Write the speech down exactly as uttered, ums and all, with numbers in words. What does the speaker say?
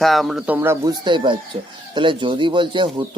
আমরা তোমরা বুঝতেই পারছো। তাহলে যদি বলছে হুতু।